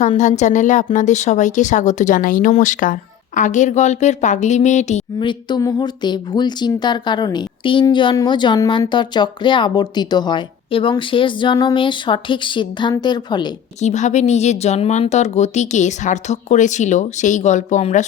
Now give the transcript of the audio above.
সন্ধান চ্যানেলে আপনাদের সবাইকে স্বাগত জানাই। নমস্কার। আগের গল্পের পাগলি মেয়েটি মৃত্যু মুহূর্তে ভুল চিন্তার কারণে তিন জন্ম জন্মান্তর চক্রে আবর্তিত হয় এবং শেষ জন্মের সঠিক সিদ্ধান্তের ফলে কিভাবে নিজের জন্মান্তর গতিকে সার্থক করেছিল সেই গল্প আমরা।